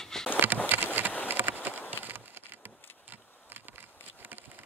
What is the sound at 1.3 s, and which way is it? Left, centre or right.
Insect, right.